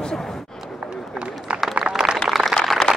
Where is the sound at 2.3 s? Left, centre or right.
Centre.